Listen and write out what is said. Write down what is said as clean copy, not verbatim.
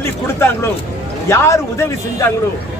கொடுத்தாங்களோ, யார் உதவி செஞ்சாங்களோ.